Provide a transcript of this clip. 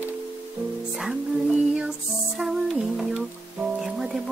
寒いよ寒いよ、でもでも。